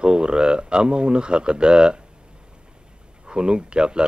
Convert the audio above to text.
To'g'ri, ammo uni haqida xunuk gaplar.